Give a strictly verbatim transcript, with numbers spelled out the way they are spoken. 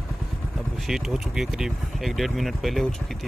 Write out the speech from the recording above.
अब हीट हो चुकी है, करीब एक डेढ़ मिनट पहले हो चुकी थी।